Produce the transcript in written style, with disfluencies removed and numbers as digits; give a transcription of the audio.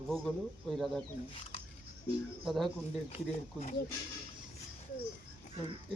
ভোগ হলো ওই রাধাকুণ্ড, রাধাকুণ্ডের তীরের কুঞ্জ।